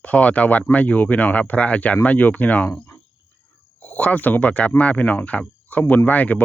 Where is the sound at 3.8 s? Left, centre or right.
Left.